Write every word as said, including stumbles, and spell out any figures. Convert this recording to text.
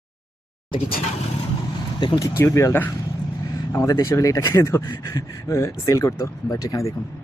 দেখুন কি কিউট বিড়ালটা। আমাদের দেশে হলে এটাকে তো সেল করতো, বাট এখানে দেখুন।